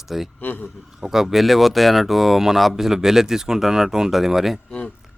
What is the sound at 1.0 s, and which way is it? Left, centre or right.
Speech, centre.